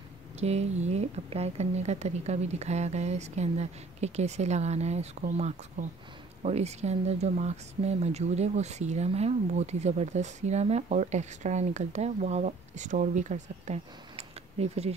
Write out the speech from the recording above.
कि ये अप्लाई करने का तरीका भी दिखाया गया है इसके अंदर कि कैसे लगाना है इसको मास्क को। और इसके अंदर जो मास्क में मौजूद है वो सीरम है, बहुत ही ज़बरदस्त सीरम है और एक्स्ट्रा निकलता है, वो आप स्टोर भी कर सकते हैं।